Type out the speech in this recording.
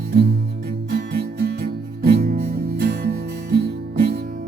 (no speech)